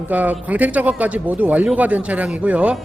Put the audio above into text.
그러니까 광택 작업까지 모두 완료가 된 차량이고요.